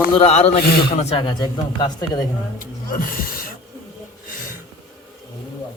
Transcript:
বন্ধুরা আরো নাকি দুখানা চাক আছে, একদম কাছ থেকে দেখেন।